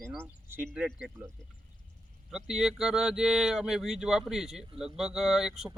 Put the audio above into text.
એનો seed rate કેટલો છે? પ્રતિ એકર જે અમે બીજ વાપરીએ છીએ લગભગ 100.